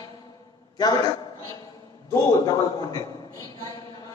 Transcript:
क्या बेटा? दो डबल बॉन्ड है।